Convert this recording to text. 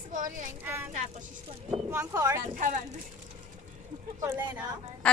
One card for Lena.